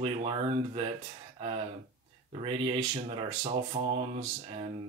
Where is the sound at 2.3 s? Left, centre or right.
Right.